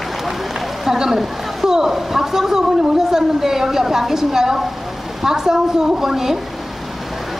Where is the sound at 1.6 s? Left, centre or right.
Centre.